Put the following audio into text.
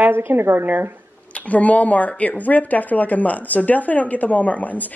As a kindergartner from Walmart, it ripped after like a month. So definitely don't get the Walmart ones.